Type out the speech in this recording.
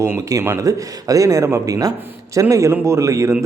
முக்கியமானது. அதே நேரம் அப்படின்னா சென்னை எழும்பூரில் இருந்து